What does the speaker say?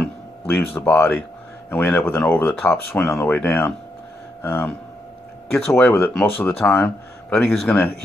Leaves the body, and we end up with an over-the-top swing on the way down. Gets away with it most of the time, but I think he's going to.